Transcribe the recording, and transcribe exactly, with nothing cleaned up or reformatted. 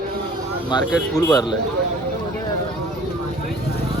Market फुल भरलंय.